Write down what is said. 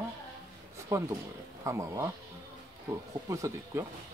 수반동물 하마와 또 코뿔소도 있고요.